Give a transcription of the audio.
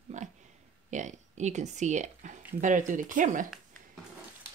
Yeah, you can see it better through the camera.